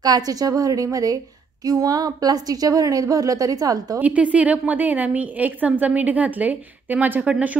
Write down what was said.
काचेच्या भरणीमध्ये किंवा प्लास्टिकच्या भरणीत भरलं तरी चालतं. इथे सिरपमध्ये ना मी 1 चमचा मीठ घातले, ते माझ्याकडनं.